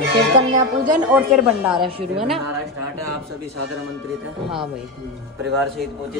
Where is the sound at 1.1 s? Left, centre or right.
Centre.